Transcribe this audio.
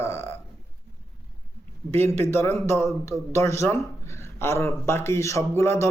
বিএনপির ধরেন 10 জন, আর বাকি সবগুলা দল।